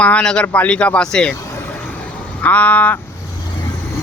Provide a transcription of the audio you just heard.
મહાનગરપાલિકા પાસે આ.